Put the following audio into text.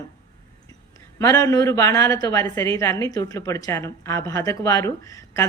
మరో 100 బాణాలతో వారి శరీరాన్ని తూట్లు పొడిచాను. ఆ బాధకు వారు.